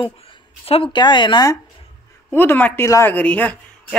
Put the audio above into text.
सब क्या है ना, उद माटी लाग रही है।